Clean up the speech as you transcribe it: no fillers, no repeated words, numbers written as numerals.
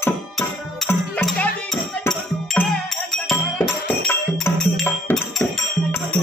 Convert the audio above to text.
சங்காதி என்ன சொல்லுவேன்?